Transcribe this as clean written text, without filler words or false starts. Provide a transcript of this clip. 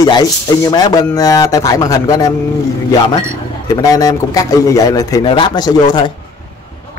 Vậy y như má bên tay phải màn hình của anh em dòm á, thì bên đây anh em cũng cắt y như vậy thì nó ráp nó sẽ vô thôi.